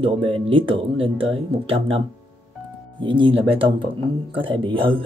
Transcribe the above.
Độ bền lý tưởng lên tới 100 năm. Dĩ nhiên là bê tông vẫn có thể bị hư.